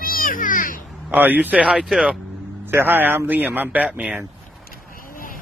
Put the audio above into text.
Oh, you say hi too. Say hi, I'm Liam. I'm Batman.